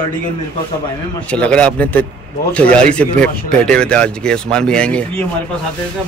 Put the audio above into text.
Article मेरे पास अब आए हैं। अच्छा लग रहा है आपने तैयारी से बैठे हुए थे आज के उस्मान भी आएंगे। हमारे पास आते रहते हैं।